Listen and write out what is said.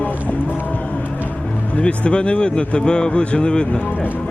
Дивись, тебе не видно, тебе обличчя не видно.